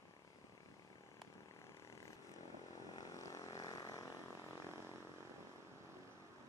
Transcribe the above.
(no speech)